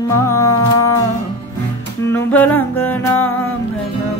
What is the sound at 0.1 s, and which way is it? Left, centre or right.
Music, centre.